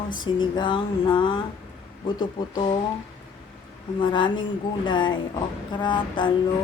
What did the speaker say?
Sinigang na buto-buto, maraming gulay, okra, talong.